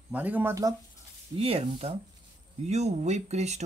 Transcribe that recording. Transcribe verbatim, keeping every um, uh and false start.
भनेको मतलब यो हेरौँ त, यो वेभ क्रेस्ट।